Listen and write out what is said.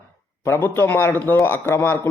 ప్రభుత్వం మారడంతో అక్రమార్కులు.